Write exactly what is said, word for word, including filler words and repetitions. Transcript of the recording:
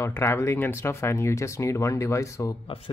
traveling and stuff and you just need one device, so absolutely.